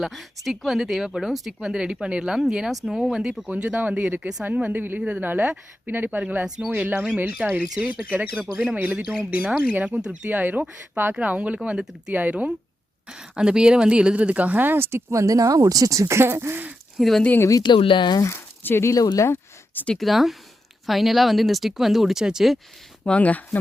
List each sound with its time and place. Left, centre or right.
0.0 s speech: centre
6.7 s speech: right
17.0 s speech: centre
17.6 s speech: left
18.2 s speech: left
18.9 s speech: left
19.3 s a sound: left
19.9 s speech: centre
23.0 s speech: centre